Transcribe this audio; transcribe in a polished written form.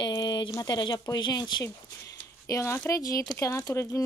De matéria de apoio, gente. Eu não acredito que a Natura.